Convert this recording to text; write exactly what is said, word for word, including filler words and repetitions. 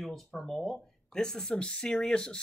Joules per mole. This is some serious